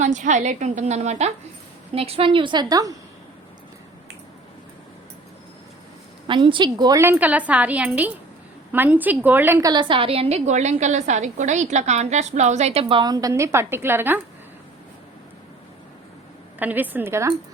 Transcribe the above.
మంచి హైలైట్ ఉంటుందన్నమాట. Next one చూసేద్దాం. మంచి గోల్డెన్ కలర్ శారీ అండి. మంచి గోల్డెన్ కలర్ శారీ అండి. గోల్డెన్ కలర్ శారీ కూడా ఇట్లా కాంట్రాస్ట్ బ్లౌజ్ అయితే బాగుంటుంది. పర్టికులర్గా కనిపిస్తుంది కదా.